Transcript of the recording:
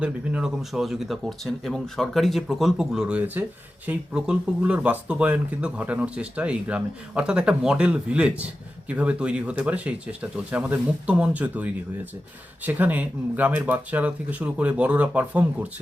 বিভিন্ন রকম সহযোগিতা করছেন এবং সরকারি যে প্রকল্পগুলো রয়েছে সেই প্রকল্পগুলোর বাস্তবায়ন কিন্তু ঘটানোর চেষ্টা এই গ্রামে, অর্থাৎ একটা মডেল ভিলেজ কিভাবে তৈরি হতে পারে সেই চেষ্টা চলছে। আমাদের মুক্ত মঞ্চ তৈরি হয়েছে, সেখানে গ্রামের বাচ্চারা থেকে শুরু করে বড়রা পারফর্ম করছে।